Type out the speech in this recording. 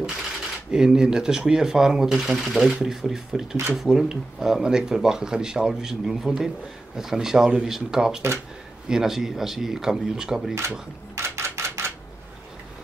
En dit is goeie ervaring wat ons kan gebruik vir die toetse vorentoe. En ek verwag dit gaan dieselfde wees in Bloemfontein. Dit gaan dieselfde wees in Kaapstad en as die kampioenskap reeks begin.